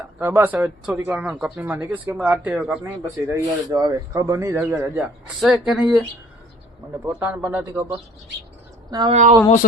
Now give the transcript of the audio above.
તો બસ હવે થોડીક વારમાં કંપનીમાં નીકળીશ, કેમ આજથી હવે કંપની, પછી રવિવારે જો આવે ખબર નહીં રવિવારે રજા હશે કે નહીં એ મને પોતાને પણ નથી ખબર. ને હવે આવો મોસમ.